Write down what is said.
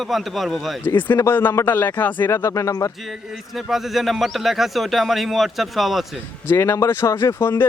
আনতে পারবো ভাই। স্ক্রিনে পাশে নাম্বারটা লেখা আছে, এটা তো আপনার নাম্বার? জি, এই স্ক্রিনের পাশে যে নাম্বারটা লেখা আছে ওটা আমার ইমো হোয়াটসঅ্যাপ সব আছে। যে এই নাম্বারে সরাসরি ফোন দিয়ে।